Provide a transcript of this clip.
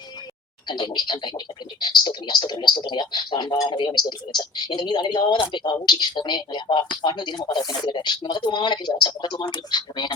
கண்களை மூடி, கண்களை மூடி, கண்களை மூடி. ஸ்தோத்திரம் ஐயா, ஸ்தோத்திரம் ஐயா, ஸ்தோத்திரம் ஐயா. அன்பான தெய்வமே, ஸ்தோத்திரம் ராஜா. எங்கள் மீது அளவில்லாத அன்பை ஊற்றி தகப்பனே, அப்பா, அனு தினமும் அப்பா தகப்பனே நடத்தி வருகிற உங்க மகத்துவமான கிருபை ராஜா, மகத்துவமான கிருபை தகப்பனே.